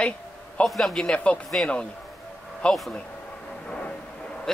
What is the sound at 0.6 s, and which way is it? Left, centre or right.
A man's voice, centre.